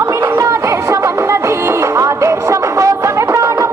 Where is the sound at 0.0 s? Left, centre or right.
Right.